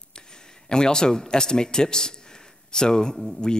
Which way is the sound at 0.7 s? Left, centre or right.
Left.